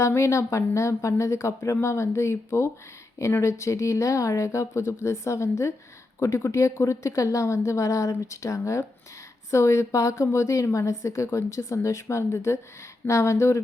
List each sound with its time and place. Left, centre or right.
0.0 s a woman's voice: left